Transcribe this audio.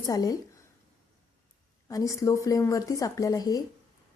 चालेल. आणि स्लो फ्लेमवरतीच आपल्याला हे.